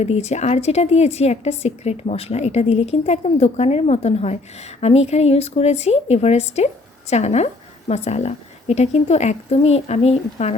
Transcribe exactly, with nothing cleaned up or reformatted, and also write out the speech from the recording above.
দিয়েছি। আর যেটা দিয়েছি একটা সিক্রেট মশলা, এটা দিলে কিন্তু একদম দোকানের মতন হয়। আমি এখানে ইউজ করেছি এভারেস্টের চানা মশালা। এটা কিন্তু একদমই আমি বানা।